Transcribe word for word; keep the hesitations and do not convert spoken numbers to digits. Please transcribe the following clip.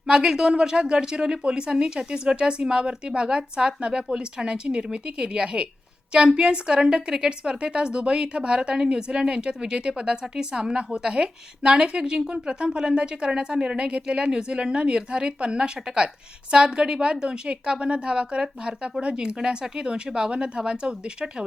मागील दोन वर्षात गडचिरोली पोलिसांनी छत्तीसगडच्या सीमावर्ती भागात सात नव्या पोलीस ठाण्यांची निर्मिती केली आहे. चॅम्पियन्स करंडक क्रिकेट स्पर्धेत आज दुबई इथं भारत आणि न्यूझीलंड यांच्यात विजेतेपदासाठी सामना होत आहे. नाणेफेक जिंकून प्रथम फलंदाजी करण्याचा निर्णय घेतलेल्या न्यूझीलंडनं निर्धारित पन्नास षटकात सात गडी बाद दोनशे एक्कावन्न धावा करत भारतापुढं जिंकण्यासाठी दोनशे बावन्न धावांचं उद्दिष्ट ठेवलं.